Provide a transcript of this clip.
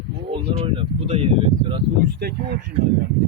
Onlar orijinal. Bu da yeni restorasyon. Bu üstteki orijinal yani.